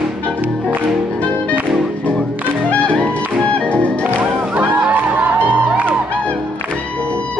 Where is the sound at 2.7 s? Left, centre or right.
Left.